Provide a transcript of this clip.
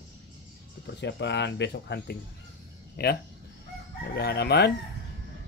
Itu persiapan besok hunting ya. Mudah-mudahan aman.